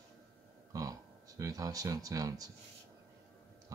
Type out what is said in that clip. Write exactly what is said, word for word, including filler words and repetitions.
啊，所以它像这样子。